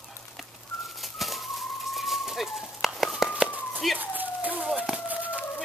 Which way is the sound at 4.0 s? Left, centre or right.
Right.